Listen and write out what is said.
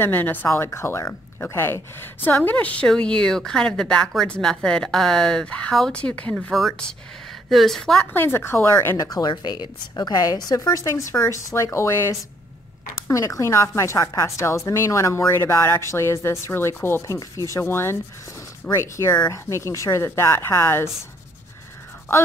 Them in a solid color. Okay, so I'm going to show you kind of the backwards method of how to convert those flat planes of color into color fades. Okay, so first things first, like always, I'm going to clean off my chalk pastels. The main one I'm worried about actually is this really cool pink fuchsia one right here, making sure that that has all